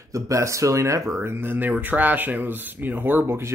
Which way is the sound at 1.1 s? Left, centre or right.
Right.